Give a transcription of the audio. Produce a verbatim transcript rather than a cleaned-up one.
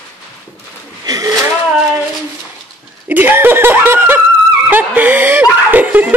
Surprise!